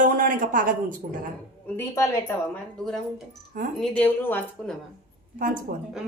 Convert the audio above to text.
ఉన్నాడు ఇంకా పగ ఉంచుకుంటారా? దీపాలు పెట్టావా మరి దూరం ఉంటే? నీ దేవుళ్ళు పంచుకున్నావా? పంచుకోను.